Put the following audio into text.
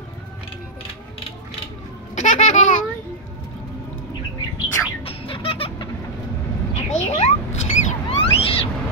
Apa ya?